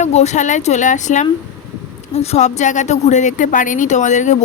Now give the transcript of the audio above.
গোশালায় চলে আসলাম। সব জায়গা তো ঘুরে দেখতে পারিনি, তোমাদেরকে।